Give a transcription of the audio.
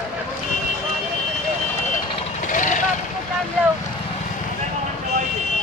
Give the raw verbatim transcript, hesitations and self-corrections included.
Time.